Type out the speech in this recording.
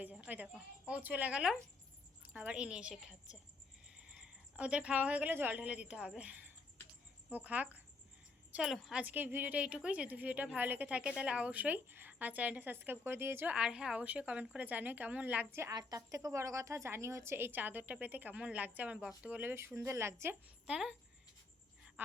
ওই দেখো ও চলে গেল, আবার এনে এসে খাচ্ছে। ওদের খাওয়া হয়ে গেলে জল ঢেলে দিতে হবে, ও খাক। চলো আজকের ভিডিওটা এইটুকুই। যদি ভিডিওটা ভালো লেগে থাকে তাহলে অবশ্যই আর চ্যানেলটা সাবস্ক্রাইব করে দিয়েছো। আর হ্যাঁ, অবশ্যই কমেন্ট করে জানিও কেমন লাগছে। আর তার থেকেও বড় কথা জানি হচ্ছে এই চাদরটা পেতে কেমন লাগছে। আমার বক্তব্য বলে বেশ সুন্দর লাগছে, তাই না?